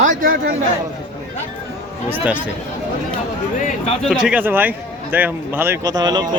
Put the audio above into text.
বুঝতে পারছি। তো ঠিক আছে ভাই, দেখ ভালোই কথা হলো।